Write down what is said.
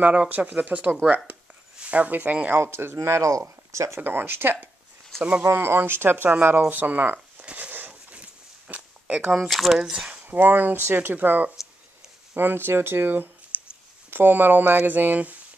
Metal except for the pistol grip. Everything else is metal except for the orange tip. Some of them orange tips are metal, some not. It comes with one CO2 pouch, one CO2 full metal magazine.